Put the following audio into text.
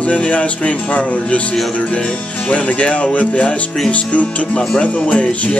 In the ice cream parlor just the other day, when the gal with the ice cream scoop took my breath away. She